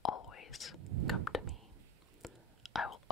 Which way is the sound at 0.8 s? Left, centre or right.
Right.